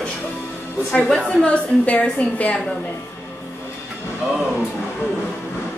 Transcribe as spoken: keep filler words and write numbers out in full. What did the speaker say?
All right, what's the most embarrassing fan moment? Oh.